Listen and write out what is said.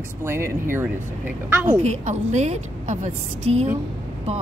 Explain it, and here it is. Okay, go. Ow. Okay, a lid of a steel.